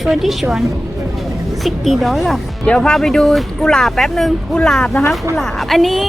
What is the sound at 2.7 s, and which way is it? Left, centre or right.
Speech, centre.